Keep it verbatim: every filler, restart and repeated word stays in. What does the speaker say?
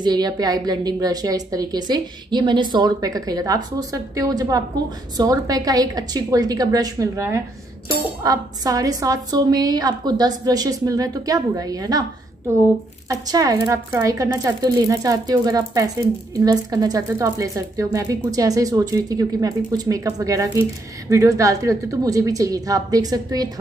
Area पे आई blending brush है इस तरीके से। ये मैंने सौ रुपये का खरीदा था। आप सोच सकते हो जब आपको सौ रुपये का एक अच्छी क्वालिटी का ब्रश मिल रहा है तो आप साढ़े सात सौ में आपको दस ब्रशेस मिल रहे हैं, तो क्या बुराई है ना। तो अच्छा है, अगर आप ट्राई करना चाहते हो, लेना चाहते हो, अगर आप पैसे इन्वेस्ट करना चाहते हो तो आप ले सकते हो। मैं भी कुछ ऐसे ही सोच रही थी क्योंकि मैं भी कुछ मेकअप वगैरह की वीडियोस डालती रहती हूँ तो मुझे भी चाहिए था। आप देख सकते हो ये।